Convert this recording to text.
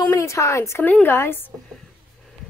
Many times. Come in, guys.